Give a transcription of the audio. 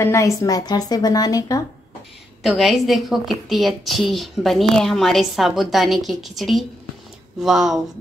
करना इस मेथड से बनाने का। तो गाइस देखो कितनी अच्छी बनी है हमारे साबूदाने की खिचड़ी। वाह।